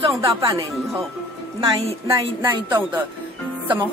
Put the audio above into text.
种到半年以后，那一栋的怎么？